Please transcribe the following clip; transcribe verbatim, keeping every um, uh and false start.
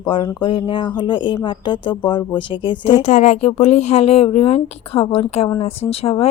বরণ করে নেওয়া হলো এই মাত্র, তো বর বসে গেছে। তো তার আগে বলি, হ্যালো এভরিওয়ান, কি খবর, কেমন আছেন সবাই?